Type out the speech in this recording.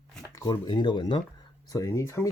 그걸 n이라고 했나? 그래서 n이 3이.